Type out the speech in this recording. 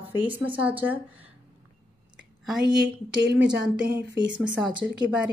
Face massager. आइए detail में जानते हैं फेस मसाजर के बारे।